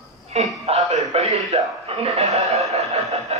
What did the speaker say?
ആട്ടെ, പരിഹരിക്കാം.